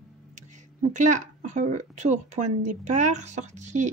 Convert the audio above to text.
Donc là, retour point de départ, sortie.